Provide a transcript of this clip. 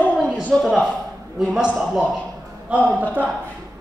Knowing is not enough, we must apply. انت بتعرف.